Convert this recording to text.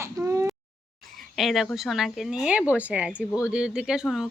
এই দেখো সোনাকে নিয়ে বসে আছি, বৌদির দিকে সোনু।